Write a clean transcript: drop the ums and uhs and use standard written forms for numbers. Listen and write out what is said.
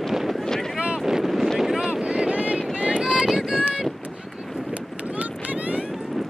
Shake it off. Shake it off. You're good, you're good.